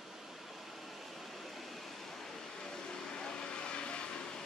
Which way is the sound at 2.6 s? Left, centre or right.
Left.